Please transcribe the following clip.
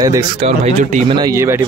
देख सकते हैं। और भाई जो टीम है ना ये बैठी।